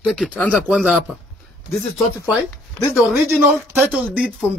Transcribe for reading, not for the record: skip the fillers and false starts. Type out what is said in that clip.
Take it. Anza kwanza hapa. This is certified. This is the original title deed from